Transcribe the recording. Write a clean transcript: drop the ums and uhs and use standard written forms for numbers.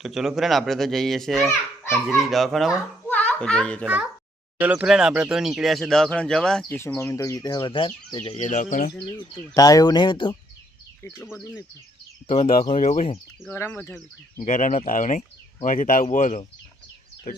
તો ચલો ફ્રેન્ડ, આપણે તો જઈએ છીએ કંજરી દવાખાનામાં. તો જઈએ, ચલો ચલો ફ્રેન્ડ, આપણે તો નીકળ્યા છે દવાખાના જવા. કિશુ મમ્મી તો વીતે વધારે, તો જઈએ દવાખાના. તાવ એવું નહીં હતું? એટલું બધું નહીં. તો દવાખાનું જવું પડશે. ગરમ વધારે દુખે. ગરમનો તાવ નહીં, આજે તાવ બહુ હતો. તો.